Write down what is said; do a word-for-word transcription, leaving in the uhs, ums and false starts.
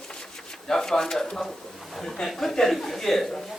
약수 한잔 하고 그때는 그게.